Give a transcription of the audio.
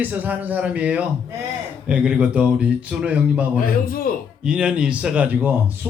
에서 사는 사람이에요. 네. 예, 그리고 또 우리 준호 형님하고는 형수. 인연이 있어가지고.